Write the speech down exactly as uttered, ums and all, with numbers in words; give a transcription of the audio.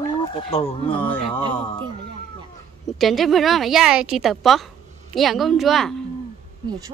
Có tù rồi à. Chân trên mà nó mà ra chỉ tập bỏ,你养公主啊？